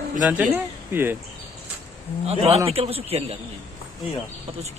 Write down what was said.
Dan jane piye? Ada artikel pesugihan kan? Iya. Tempat pesugihan.